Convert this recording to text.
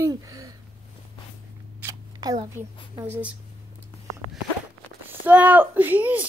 I love you, Moses. So he's